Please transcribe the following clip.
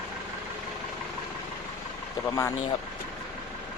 จะประมาณนี้ครับ